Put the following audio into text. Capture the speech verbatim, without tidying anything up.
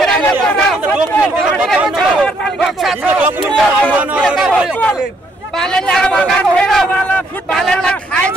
बालेनलाई।